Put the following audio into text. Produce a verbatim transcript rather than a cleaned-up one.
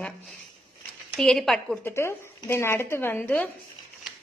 Theory part கொடுத்துட்டு தென் அடுத்து வந்து.